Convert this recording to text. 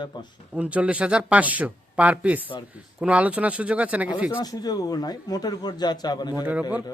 500। 39,500 per piece. Per piece. কোনো আলোচনার সুযোগ আছে নাকি ফিক্স? আলোচনার সুযোগ নাই, মোটের উপর যা চা বানায়। মোটের উপর।